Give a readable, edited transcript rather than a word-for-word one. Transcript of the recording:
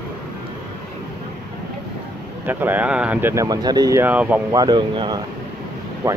Chắc có lẽ hành trình này mình sẽ đi vòng qua đường Hoàng.